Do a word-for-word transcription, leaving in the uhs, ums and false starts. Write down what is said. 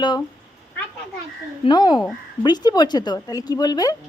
No, বৃষ্টি পড়ছে তো, তাহলে কি বলবে?